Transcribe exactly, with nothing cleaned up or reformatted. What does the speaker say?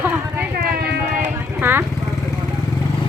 บ๊ายบาย ฮะ